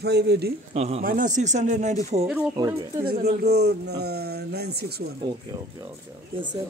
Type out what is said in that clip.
580 minus 694 is equal to 961. Okay. Yes, sir.